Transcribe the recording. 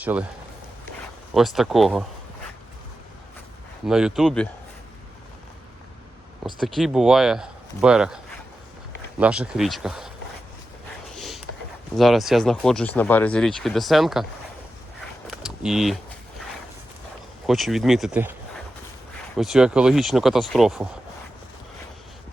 Бачили ось такого на Ютубі. Ось такий буває берег в наших річках. Зараз я знаходжусь на березі річки Десенка і хочу відмітити оцю екологічну катастрофу.